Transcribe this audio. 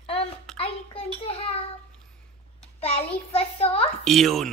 Are you going to have belly for sauce? Ew.